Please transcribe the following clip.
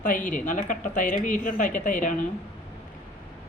തൈര്, നല്ല കട്ട തൈര്, വീട്ടിലുണ്ടാക്കിയ തൈരാണ്.